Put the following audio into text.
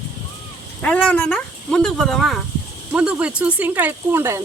వెళ్దాం నాన్న, ముందుకు పోదామా? ముందుకు పోయి చూసి ఇంకా ఎక్కువ ఉండాయి.